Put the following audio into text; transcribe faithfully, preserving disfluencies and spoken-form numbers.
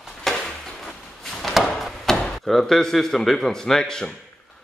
Karate system defense in action.